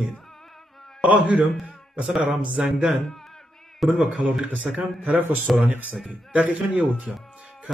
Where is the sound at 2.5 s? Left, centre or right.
Right.